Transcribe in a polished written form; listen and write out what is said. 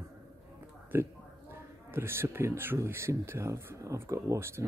The recipients really seem to have got lost in